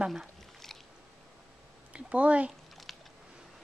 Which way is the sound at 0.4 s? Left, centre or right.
Centre.